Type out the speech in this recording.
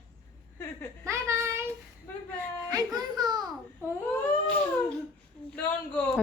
Bye bye. Bye bye. I'm going home. Don't go.